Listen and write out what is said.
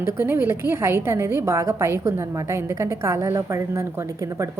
అందుకనే వీళ్ళకి హైట్ అనేది బాగా పైకి ఉందన్నమాట. ఎందుకంటే కాళ్ళలో పడింది అనుకోండి కింద పడిపో.